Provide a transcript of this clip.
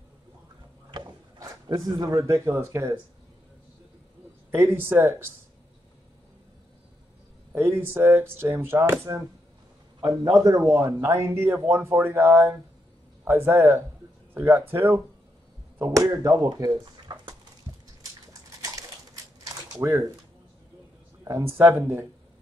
This is the ridiculous case. 86. 86, James Johnson. Another one, 90 of 149, Isaiah. So you got two. It's a weird double case. Weird. And 70.